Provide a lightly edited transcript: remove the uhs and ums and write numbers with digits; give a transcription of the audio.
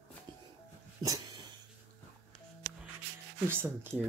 You're so cute.